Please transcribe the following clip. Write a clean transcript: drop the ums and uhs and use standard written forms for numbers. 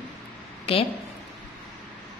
Kép.